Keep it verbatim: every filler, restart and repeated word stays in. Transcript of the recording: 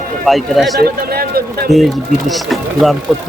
পাইকার আসে দেশ বিদেশ দূরান্ত।